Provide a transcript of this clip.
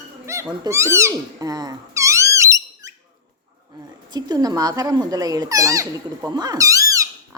1 2 3. சித்து, நம்ம அகர முதல எழுத்தெல்லாம் சொல்லி கொடுப்போமா?